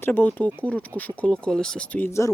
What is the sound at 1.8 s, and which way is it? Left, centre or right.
Speech, left.